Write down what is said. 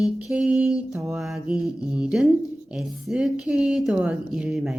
K 더하기 1은 SK 더하기 1.